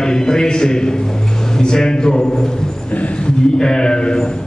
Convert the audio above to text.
Imprese, mi sento di